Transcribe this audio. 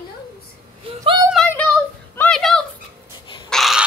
Nose. Oh, my nose! My nose!